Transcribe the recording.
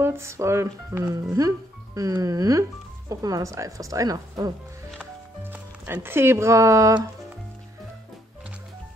Kurz, weil. Guck mal, das ist fast einer. Oh. Ein Zebra.